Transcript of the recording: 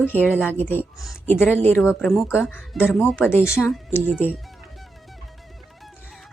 ಹೇಳಲಾಗಿದೆ. ಇದರಲ್ಲಿರುವ ಪ್ರಮುಖ ಧರ್ಮೋಪದೇಶ ಇಲ್ಲಿದೆ.